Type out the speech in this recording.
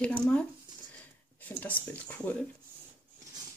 Hier dann mal. Ich finde das Bild cool.